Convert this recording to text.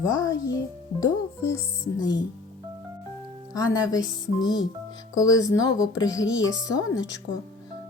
До весни. А навесні, коли знову пригріє сонечко,